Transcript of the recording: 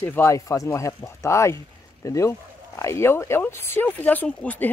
Você vai fazendo uma reportagem, entendeu? Aí se eu fizesse um curso de